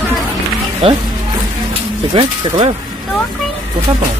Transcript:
Hã? Você quer? Quer que eu levo? Então tá bom.